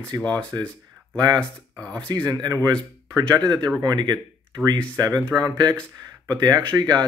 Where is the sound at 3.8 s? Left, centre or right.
Right.